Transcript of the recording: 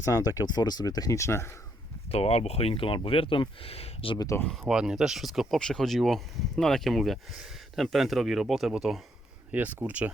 Takie otwory sobie techniczne, to albo choinką, albo wiertłem, żeby to ładnie też wszystko poprzechodziło. No ale jak ja mówię, ten pręt robi robotę, bo to jest, kurczę,